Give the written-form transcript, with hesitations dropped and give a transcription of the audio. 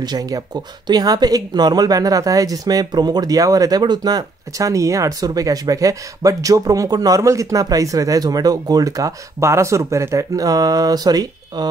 मिल जाएंगे आपको। तो यहाँ पे एक नॉर्मल बैनर आता है जिसमें प्रोमो कोड दिया हुआ रहता है, बट उतना अच्छा नहीं है, 800 रुपये कैशबैक है। बट जो promo code normal कितना प्राइस रहता है जोमेटो गोल्ड का, 1200 रुपये रहता है, सॉरी।